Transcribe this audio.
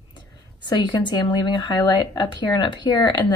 So you can see I'm leaving a highlight up here and up here, and